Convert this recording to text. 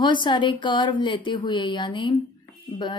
बहुत सारे कर्व लेते हुए, यानी।